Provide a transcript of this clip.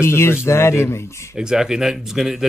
He used that image. Exactly, and that's